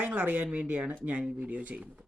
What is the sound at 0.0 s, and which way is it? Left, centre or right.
Speech, right.